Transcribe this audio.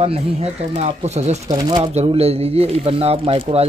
नहीं है तो मैं आपको सजेस्ट करूँगा आप ज़रूर ले लीजिए, वरना आप माइक्रो।